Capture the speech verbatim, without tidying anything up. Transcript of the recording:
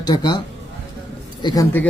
টাকা এখান থেকে।